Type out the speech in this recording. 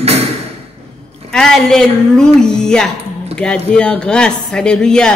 Alélouya. Gadé an gras. Alélouya.